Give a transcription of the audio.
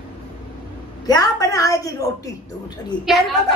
क्या बनाएगी रोटी दूसरी? मेरे को तो।